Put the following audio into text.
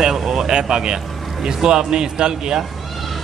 वो ऐप आ गया, इसको आपने इंस्टॉल किया।